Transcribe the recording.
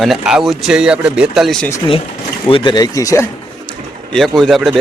અને આ ઉજ છે એ આપણે 42 ઇંચની ઉધ રાખી છે. એક ઉધ આપણે.